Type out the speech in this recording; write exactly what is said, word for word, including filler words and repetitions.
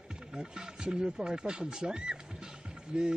Hein. Ça ne me paraît pas comme ça. Mais